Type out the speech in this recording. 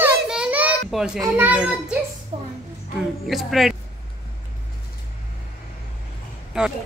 Balls. And I want this one. Spread.